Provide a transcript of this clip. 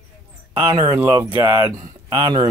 Honor and love God. Honor.